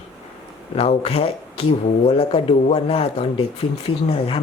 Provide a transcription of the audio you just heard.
เราแค่ขี้หูแล้วก็ดูว่าหน้าตอนเด็กฟินๆหน่อย